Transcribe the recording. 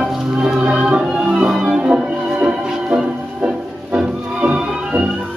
(no speech)